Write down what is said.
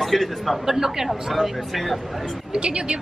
But look at how she's doing her makeup. Can you give